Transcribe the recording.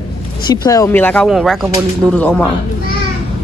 She playing with me like I won't rack up on these noodles, Omar.